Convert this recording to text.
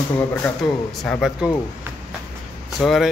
Warahmatullahi wabarakatuh, sahabatku. Sore.